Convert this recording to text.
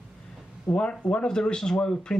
One of the reasons why we print